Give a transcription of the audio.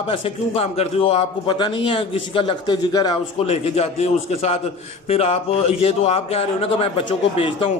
ऐसे क्यों काम करते हो? आपको पता नहीं है किसी का लखते जिगर है, उसको लेके जाते हो उसके साथ। फिर आप ये तो आप कह रहे हो ना कि मैं बच्चों को बेचता हूँ।